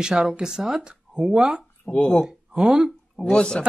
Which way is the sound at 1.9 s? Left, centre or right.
Left.